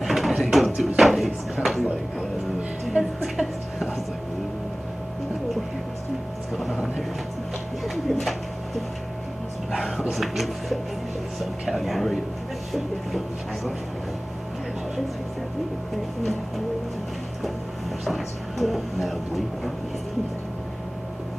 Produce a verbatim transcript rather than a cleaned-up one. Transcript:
And it goes to his face, and I was like, uh, That's disgusting. I was like, what's going on there? I was like, subcategory of And that oblique.